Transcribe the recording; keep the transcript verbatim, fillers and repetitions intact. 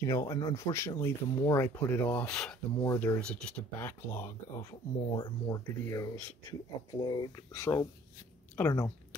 You know, and unfortunately, the more I put it off, the more there is a, just a backlog of more and more videos to upload. So, I don't know.